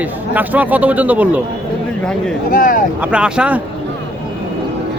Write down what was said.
Customer কত পর্যন্ত বললো? আপনার আশা?